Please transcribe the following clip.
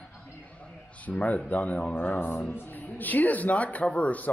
She might have done it on her own. She does not cover herself.